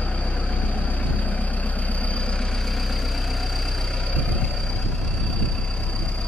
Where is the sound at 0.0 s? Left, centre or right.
Left; by 4.1 s centre.